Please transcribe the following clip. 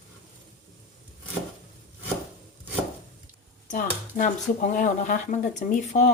จ้าน้ำซุปของแอลนะคะ มันก็จะมีฟอง